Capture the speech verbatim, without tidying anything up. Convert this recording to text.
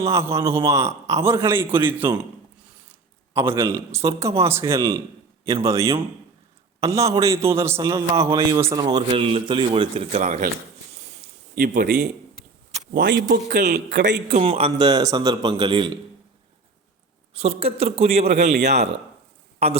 அன்ஹுமா அவர்களை குறித்தும் அவர்கள் சொர்க்கவாசிகள் என்பதையும் அல்லாஹுடைய தூதர் ஸல்லல்லாஹு அலைஹி வஸல்லம் அவர்கள் தெளிவுபடுத்தியிருக்கிறார்கள். இப்படி வாய்ப்புகள் கிடைக்கும் அந்த சந்தர்ப்பங்களில் சொர்க்கத்திற்குரியவர்கள் யார், அந்த